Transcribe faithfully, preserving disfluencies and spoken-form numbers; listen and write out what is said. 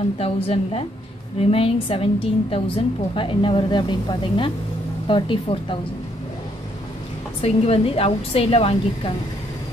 தௌசண்டில் remaining seventeen thousand போக என்ன வருது அப்படின்னு பார்த்தீங்கன்னா thirty four thousand. So இங்கே வந்து அவுட் சைடில் வாங்கியிருக்காங்க.